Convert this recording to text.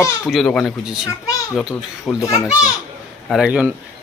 পুজো দোকানে খুঁজেছি, যত ফুল দোকান আছে। আর একজন।